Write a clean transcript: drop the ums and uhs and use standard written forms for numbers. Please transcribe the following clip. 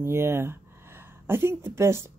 Yeah. I think the best